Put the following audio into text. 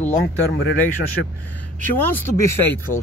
Long-term relationship. She wants to be faithful.